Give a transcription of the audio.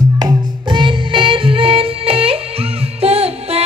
Rene rene.